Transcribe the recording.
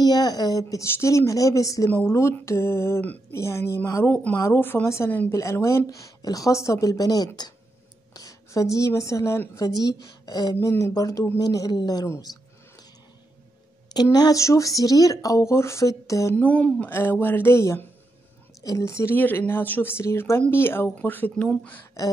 بتشتري ملابس لمولود يعني معروفة مثلا بالألوان الخاصة بالبنات، فدي من برضو من الرموز. انها تشوف سرير أو غرفة نوم وردية، السرير انها تشوف سرير بامبي أو غرفة نوم.